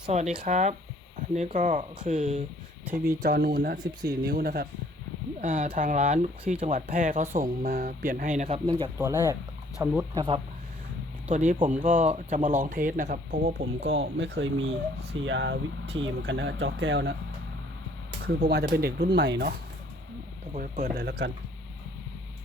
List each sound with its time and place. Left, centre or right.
0.1 s speech: right
2.8 s speech: centre
3.2 s speech: right
8.6 s speech: centre
10.0 s speech: centre
11.3 s speech: right
18.3 s speech: right
20.5 s speech: right
20.8 s speech: right